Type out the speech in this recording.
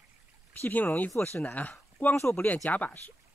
批评容易做事难啊，光说不练假把式。